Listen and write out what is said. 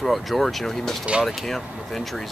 About George, you know, he missed a lot of camp with injuries.